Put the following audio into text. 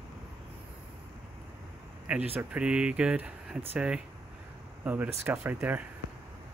Edges are pretty good, I'd say. A little bit of scuff right there.